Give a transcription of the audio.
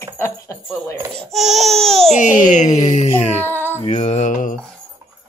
Gosh, that's hilarious. Yeah.